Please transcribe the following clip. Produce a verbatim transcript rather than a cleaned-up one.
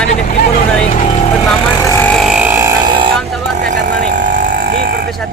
आम्ही नक्की बोलवणार आहे. पण मामांचं चांगलं काम चालू असल्या कारणाने मी प्रदेशात.